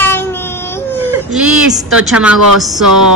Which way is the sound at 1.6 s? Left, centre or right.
Centre.